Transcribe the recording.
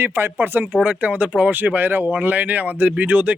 5% product আমাদের প্রবাসী ভাইরা অনলাইনে আমাদের ভিডিও।